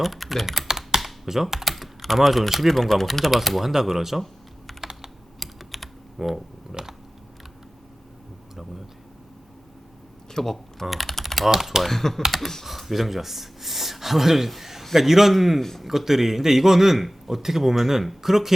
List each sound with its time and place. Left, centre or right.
0.0 s speech: centre
0.7 s computer keyboard: centre
0.9 s computer keyboard: centre
1.6 s speech: centre
2.6 s a man's voice: centre
4.8 s computer keyboard: centre
5.4 s typing: centre
10.3 s speech: centre
10.9 s typing: centre
11.6 s a man's voice: centre
11.9 s speech: centre
12.6 s gasp: centre
14.9 s a man's voice: centre